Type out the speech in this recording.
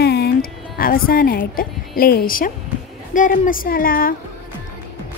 And അവസാനമായിട്ട് ലേശം ഗരം മസാല.